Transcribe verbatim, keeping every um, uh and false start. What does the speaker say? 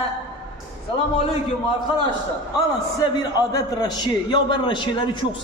Selamun aleyküm arkadaşlar. Alın size bir adet reşi. Ya ben reşileri çok